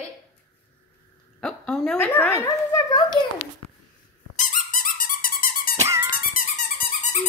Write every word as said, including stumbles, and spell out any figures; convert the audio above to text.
Oh, oh no, it broke. I know, I know these are broken.